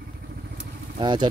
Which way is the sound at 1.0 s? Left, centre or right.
Centre.